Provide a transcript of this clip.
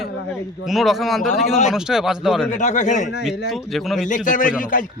কোনো রকম আনতে পেরেছে, কিন্তু মানুষটাকে বাঁচাতে পারেনি। মৃত্যু, যে কোনো মৃত্যু দুঃখজনক।